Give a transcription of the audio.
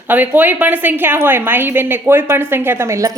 હવે કોઈ પણ સંખ્યા હોય, માહીબેનને કોઈ પણ સંખ્યા તમે લખી.